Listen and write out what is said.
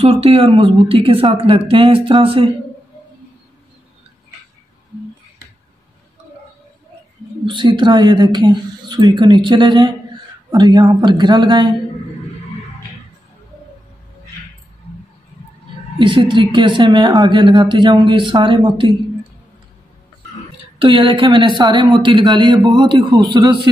खूबसूरती और मजबूती के साथ लगते हैं इस तरह से। उसी तरह ये देखें, सुई को नीचे ले जाएं और यहाँ पर गिरा लगाएं। इसी तरीके से मैं आगे लगाती जाऊंगी सारे मोती। तो ये देखें, मैंने सारे मोती लगा लिए, बहुत ही खूबसूरत सी।